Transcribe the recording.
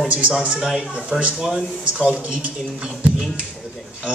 Two songs tonight. The first one is called Geek in the Pink.